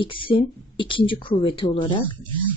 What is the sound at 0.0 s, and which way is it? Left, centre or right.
A woman's voice, centre.